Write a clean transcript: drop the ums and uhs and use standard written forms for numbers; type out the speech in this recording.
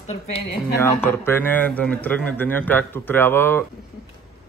Търпение. Нямам търпение да ми тръгне деня както трябва.